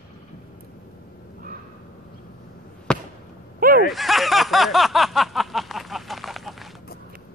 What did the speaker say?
All right.